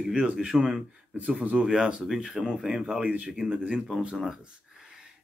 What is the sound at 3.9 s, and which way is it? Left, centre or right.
Speech, centre.